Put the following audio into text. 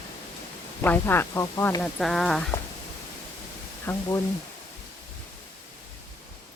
ไหว้พระขอพรนะจ้า ข้างบน